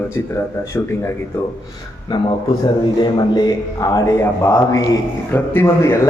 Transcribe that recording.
ಚಿತ್ರದ ಶೂಟಿಂಗ್ ಆಗಿತ್ತು. ನಮ್ಮ ಅಪ್ಪು ಸರ್ ಇದೇ ಮನೇಲಿ ಆಡೆಯ ಬಾವಿ ಪ್ರತಿಯೊಂದು ಎಲ್ಲ.